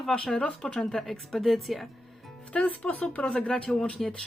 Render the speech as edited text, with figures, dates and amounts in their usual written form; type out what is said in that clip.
Wasze rozpoczęte ekspedycje. W ten sposób rozegracie łącznie 3